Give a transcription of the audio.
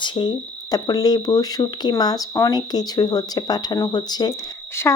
আছেই। তারপর লেবু, শুটকি মাছ, অনেক কিছুই হচ্ছে পাঠানো হচ্ছে।